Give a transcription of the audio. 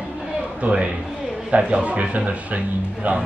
对，代表学生的声音，让。